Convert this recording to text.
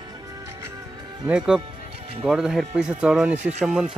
Makeup गर्दाखेरि पैसा चढाउने सिस्टम पनि छ।